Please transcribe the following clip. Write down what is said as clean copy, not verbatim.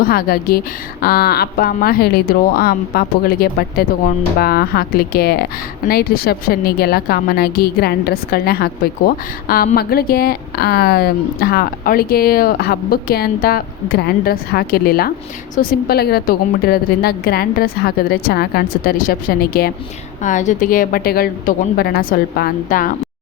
ಹಾಗಾಗಿ ಅಪ್ಪ ಅಮ್ಮ ಹೇಳಿದರು, ಪಾಪುಗಳಿಗೆ ಬಟ್ಟೆ ತೊಗೊಂಡು ಬಾ ಹಾಕಲಿಕ್ಕೆ, ನೈಟ್ ರಿಸೆಪ್ಷನ್ನಿಗೆಲ್ಲ ಕಾಮನಾಗಿ ಗ್ರ್ಯಾಂಡ್ ಡ್ರೆಸ್ಗಳನ್ನೇ ಹಾಕಬೇಕು. ಮಗಳಿಗೆ ಅವಳಿಗೆ ಹಬ್ಬಕ್ಕೆ ಅಂತ grand dress ಹಾಕಿರಲಿಲ್ಲ. So ಸಿಂಪಲಾಗಿರೋದು ತೊಗೊಂಬಿಟ್ಟಿರೋದ್ರಿಂದ grand dress ಹಾಕಿದ್ರೆ ಚೆನ್ನಾಗಿ ಕಾಣಿಸುತ್ತೆ ರಿಸೆಪ್ಷನ್ನಿಗೆ. ಜೊತೆಗೆ ಬಟ್ಟೆಗಳು ತೊಗೊಂಡು ಬರೋಣ ಸ್ವಲ್ಪ ಅಂತ.